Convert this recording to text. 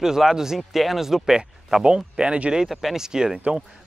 Os lados internos do pé, tá bom? Perna direita, perna esquerda. Então,